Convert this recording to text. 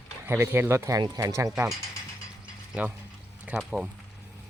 ให้ไป test รถแทนช่างตั้ม เนาะ ครับผม